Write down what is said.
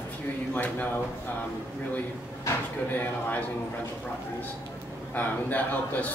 A few of you might know, really is good at analyzing rental properties. And that helped us.